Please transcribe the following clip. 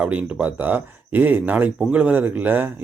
அப்படின்ட்டு பார்த்தா, ஏய் நாளைக்கு பொங்கல் வேறு இருக்குல்ல.